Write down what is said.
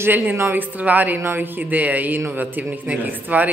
Željni novih stvari, novih ideja i inovativnih nekih stvari.